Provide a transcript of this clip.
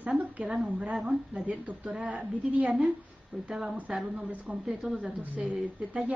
Porque la nombraron, la doctora Viridiana. Ahorita vamos a dar los nombres completos, los datos detallados.